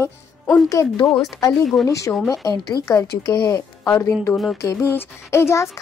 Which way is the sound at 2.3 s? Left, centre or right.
Left.